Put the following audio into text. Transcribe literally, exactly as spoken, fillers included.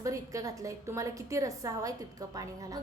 बरं इतकं घातलंय, तुम्हाला किती रस्सा हवाय तितकं पाणी घाला.